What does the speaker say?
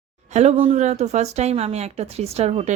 Hello বন্ধুরা, তো first time আমি একটা 3 স্টার হোটেল।